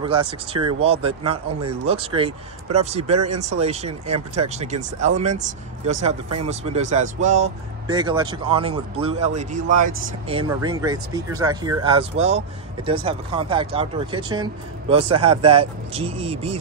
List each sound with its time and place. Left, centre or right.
0.0 s speech: centre